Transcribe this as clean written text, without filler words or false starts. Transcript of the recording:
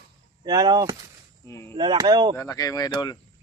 Yan o. Lalaki oh. Lalaki mga idol.